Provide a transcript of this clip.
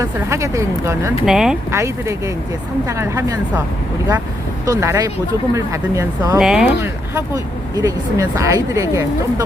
이것을 하게 된 거는 네. 아이들에게 이제 성장을 하면서 우리가 또 나라의 보조금을 받으면서 네. 운영을 하고 이래 있으면서 아이들에게 좀 더.